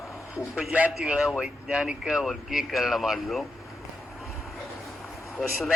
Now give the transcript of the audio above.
ಉಪಜಾತಿಗಳ ವೈಜ್ಞಾನಿಕ ವರ್ಗೀಕರಣ ಮಾಡಲು. ಹೊಸದಾಗಿ.